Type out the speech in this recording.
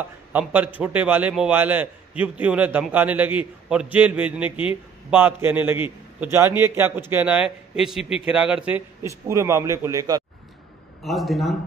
हम पर छोटे वाले मोबाइल हैं। युवती उन्हें धमकाने लगी और जेल भेजने की बात कहने लगी। तो जानिए क्या कुछ कहना है एसीपी खैरागढ़ से इस पूरे मामले को लेकर। आज दिनांक